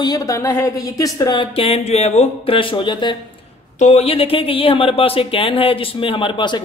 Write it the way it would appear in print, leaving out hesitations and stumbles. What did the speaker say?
ये बताना है कि ये किस तरह कैन जो है वो क्रश हो जाता है। तो ये देखें कि ये हमारे पास एक कैन है जिसमें हमारे पास एक